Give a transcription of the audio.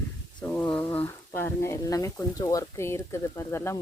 So பாருங்கள், எல்லாமே கொஞ்சம் ஒர்க்கு இருக்குது பாரு. இதெல்லாம்.